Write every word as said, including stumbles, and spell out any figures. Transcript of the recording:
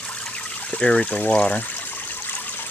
to aerate the water.